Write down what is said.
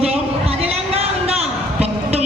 పదిలంగా ఉందాం.